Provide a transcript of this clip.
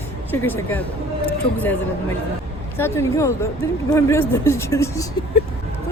Şaka şaka. Çok güzel hazırladım valizimi. Saat 12 oldu. Dedim ki ben biraz daha çalışayım.